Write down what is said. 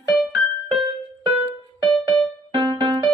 (no speech)